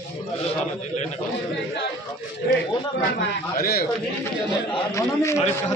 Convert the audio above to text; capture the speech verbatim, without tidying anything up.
अरे।